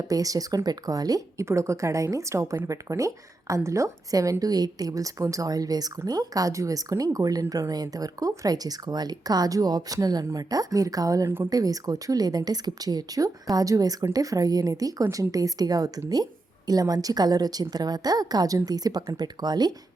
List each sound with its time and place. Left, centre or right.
0.0 s speech: right
1.5 s a woman's voice: right